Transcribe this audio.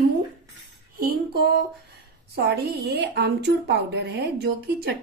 हींग को सॉरी, ये अमचूर पाउडर है जो कि।